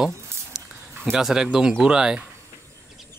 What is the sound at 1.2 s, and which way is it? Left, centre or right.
Speech, centre.